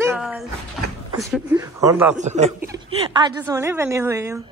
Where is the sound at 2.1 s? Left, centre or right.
Centre.